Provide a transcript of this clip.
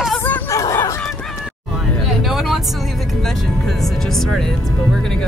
Yeah, no one wants to leave the convention because it just started, but we're gonna go.